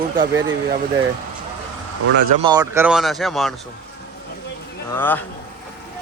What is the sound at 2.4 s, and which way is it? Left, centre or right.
Speech, centre.